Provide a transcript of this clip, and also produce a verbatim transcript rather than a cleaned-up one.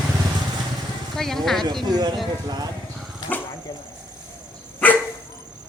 ก็ยังหากิน เหลือเฟือนะหกล้าน ล้านเจ็ด